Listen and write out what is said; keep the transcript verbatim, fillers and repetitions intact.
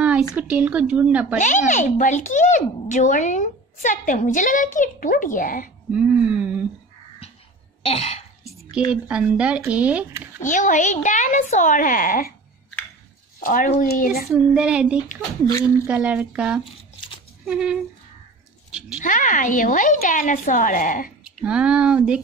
हाँ, इसको टेल को जोड़ना पड़ेगा। नहीं नहीं, बल्कि ये जोड़ सकते हैं। मुझे लगा कि ये टूट गया है। हम्म, इसके अंदर एक ये वही डायनासोर है। और वो ये सुंदर है, देखो ग्रीन कलर का। हाँ, ये वही डायनासोर है। हाँ देख।